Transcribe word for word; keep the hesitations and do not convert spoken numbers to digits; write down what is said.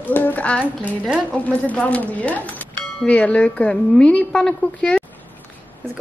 Leuk aankleden, ook met dit warme weer. Weer leuke mini pannenkoekjes. Wat ik